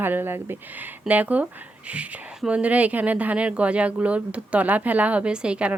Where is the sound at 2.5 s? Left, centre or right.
Right.